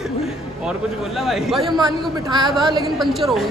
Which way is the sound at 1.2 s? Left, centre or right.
Centre.